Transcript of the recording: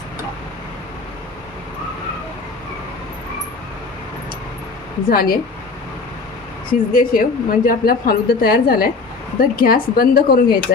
झाली आहे, शिजले शेव, म्हणजे आपला फालुदा तयार झाला आहे. आता गॅस बंद करून घ्यायचा.